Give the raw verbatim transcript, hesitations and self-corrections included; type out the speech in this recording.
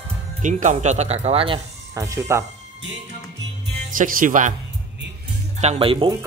Kiến công cho tất cả các bác nha. Hàng sưu tầm sexy vàng, trang bị bốn.